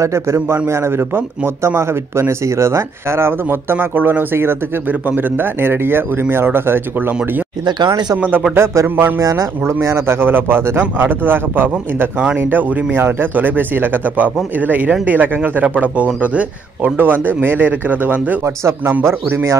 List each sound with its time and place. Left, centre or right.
0.0 s a man's voice: right
8.5 s speech: right
9.2 s speech: right
18.4 s a man's voice: right